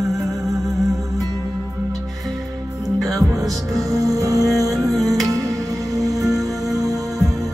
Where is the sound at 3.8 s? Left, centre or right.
Right.